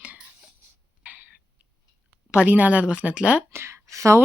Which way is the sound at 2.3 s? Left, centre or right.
Right.